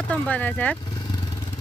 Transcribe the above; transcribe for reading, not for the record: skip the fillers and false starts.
Gutom ba na, sir?